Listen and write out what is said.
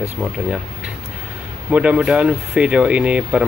Modenya. Mudah-mudahan video ini